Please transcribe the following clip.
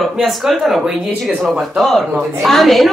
Mi ascoltano quei 10 che sono qua attorno. A meno